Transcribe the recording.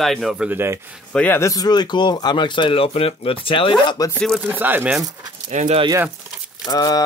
Side note for the day. But yeah, this is really cool. I'm excited to open it. Let's tally it up. Let's see what's inside, man. And yeah.